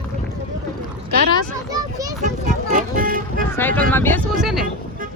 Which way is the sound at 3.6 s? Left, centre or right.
Centre.